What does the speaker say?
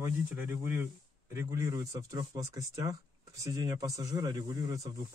Водителя регулируется в трех плоскостях, сиденье пассажира регулируется в двух.